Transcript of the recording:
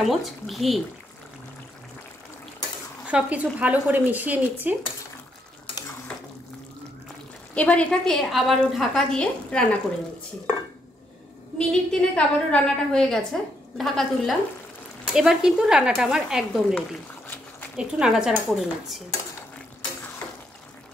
চামচ ঘি। সব কিছু ভালো করে মিশিয়ে নিচ্ছি। এবার এটাকে আবারও ঢাকা দিয়ে রান্না করে নিচ্ছি। মিনিট তিনেক আবারও রান্নাটা হয়ে গেছে, ঢাকা তুললাম। এবার কিন্তু রান্নাটা আমার একদম রেডি। একটু নাড়াচাড়া করে নিচ্ছি।